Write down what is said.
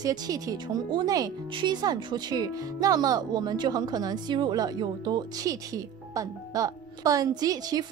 些气体从屋内驱散出去，那么我们就很可能吸入了有毒气体苯了。苯及其。